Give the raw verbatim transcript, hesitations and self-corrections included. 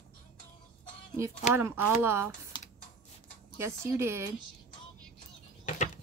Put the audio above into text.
You fought them all off. Yes, you did.